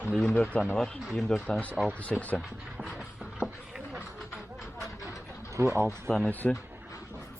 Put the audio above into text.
Şimdi 24 tane var. 24 tanesi 6.80. Bu 6 tanesi.